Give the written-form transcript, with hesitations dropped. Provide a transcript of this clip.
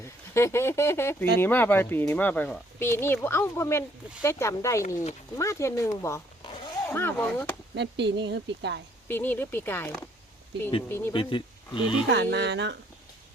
ปีนี้มาไปปีนี้มาไปพ่อ ปีนี้บ่เอ้าบ่แม่นแต่จำได้นี่ มาเที่ยหนึงบ่มาบ่เหรอ แม่นปีนี้คือปีกาย ปีนี้หรือปีกาย ปีนี้บ่ ปีที่ ปีที่ผ่านมาเนาะ